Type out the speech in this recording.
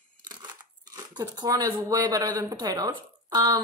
Because corn is way better than potatoes.